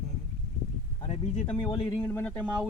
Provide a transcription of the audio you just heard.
અને બીજી તમે ઓલી રીંગણ બને તેમાં આવું.